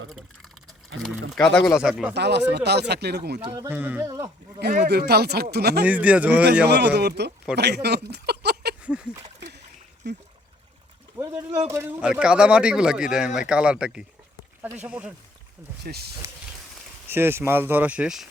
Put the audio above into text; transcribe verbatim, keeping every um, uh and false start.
কাদাগুলা থাকলো। তাল আছে না, তাল থাকলে এরকম হইতো, এর মধ্যে তাল থাকতো না, নিচ দিয়ে ঝোল ইয়া মতো মতো পড়তো। পড়তো। আর কাদা মাটিগুলা কি দেন ভাই, কালারটা কি? শেষ। শেষ, মাছ ধরা শেষ।